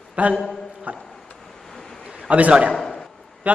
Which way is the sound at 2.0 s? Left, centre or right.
Centre.